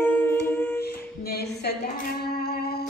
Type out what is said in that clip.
Nessa dag.